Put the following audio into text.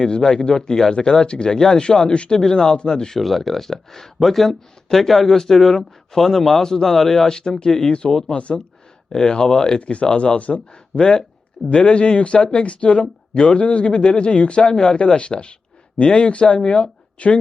700, belki 4 GHz'e kadar çıkacak. Yani şu an 3'te 1'in altına düşüyoruz arkadaşlar. Bakın tekrar gösteriyorum. Fanı mouse'dan arayı açtım ki iyi soğutmasın. Hava etkisi azalsın. Ve dereceyi yükseltmek istiyorum. Gördüğünüz gibi derece yükselmiyor arkadaşlar. Niye yükselmiyor? Çünkü